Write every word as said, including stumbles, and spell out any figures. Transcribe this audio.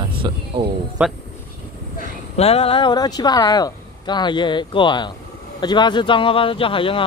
十五分。来了来了，我的二七八来了，刚好也过来了。二七八是彰化发车叫海洋啊。